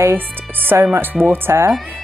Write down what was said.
Waste so much water.